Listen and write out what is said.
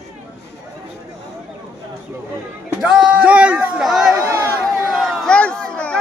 Joy Shriram, Joy Shriram.